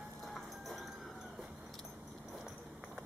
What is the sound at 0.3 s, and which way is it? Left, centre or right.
Clip-clop, centre.